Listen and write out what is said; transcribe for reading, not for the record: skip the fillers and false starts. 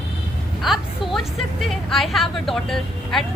आप सोच सकते हैं, I have a daughter at